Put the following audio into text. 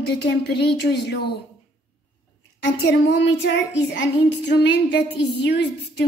The temperature is low. A thermometer is an instrument that is used to